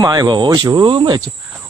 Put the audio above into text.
아이고, 어이씨, 어머.